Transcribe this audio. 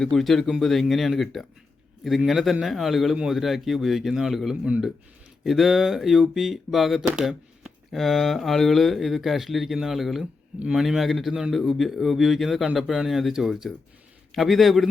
ഇത് കുഴിച്ചെടുക്കുമ്പോൾ ഇത് എങ്ങനെയാണ് കിട്ടുക? ഇതിങ്ങനെ തന്നെ ആളുകൾ മോതിരാക്കി ഉപയോഗിക്കുന്ന ആളുകളും ഉണ്ട്. ഇത് UP ഭാഗത്തൊക്കെ ആളുകൾ ഇത് കാഷിലിരിക്കുന്ന ആളുകൾ മണി മാഗ്നറ്റ് എന്നുകൊണ്ട് ഉപയോഗിക്കുന്നത് കണ്ടപ്പോഴാണ് ഞാനിത് ചോദിച്ചത്. അപ്പോൾ ഇത് എവിടുന്ന്